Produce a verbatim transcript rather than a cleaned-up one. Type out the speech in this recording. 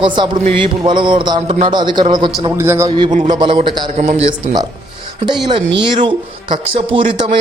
వస్తే అప్పుడు మీ వీపులు బలగొడతా అంటున్నాడు. అధికారంలోకి వచ్చినప్పుడు నిజంగా వీపులు కూడా బలగొట్టే కార్యక్రమం చేస్తున్నారు. అంటే ఇలా మీరు కక్షపూరితమైన.